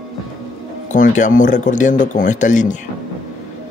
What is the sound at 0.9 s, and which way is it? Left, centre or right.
Speech, left.